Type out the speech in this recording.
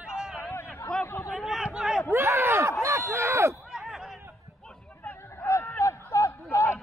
Ref! Ref!